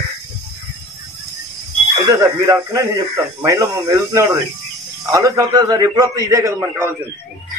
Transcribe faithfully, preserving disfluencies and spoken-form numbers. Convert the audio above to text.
అంతే సార్, మీరు అక్కనే నేను చెప్తాను, మైండ్లో మెదులుతూనే ఉంటుంది, ఆలోచన వస్తుంది సార్. ఎప్పుడు వస్తుంది ఇదే కదా మనకు కావాల్సింది.